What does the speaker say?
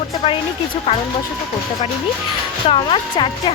করতে পারিনি, কিছু কারণবশত করতে পারিনি। তো আমার চারটে।